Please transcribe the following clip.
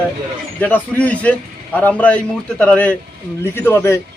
যেটা চুরি হয়েছে। আর আমরা এই মুহূর্তে তারারে লিখিতভাবে।